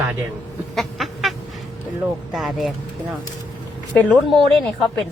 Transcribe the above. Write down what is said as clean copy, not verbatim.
ตาแดง เป็นโรคตาแดงพี่น้อง เป็นรุ่นโมได้เนี่ยเขาเป็น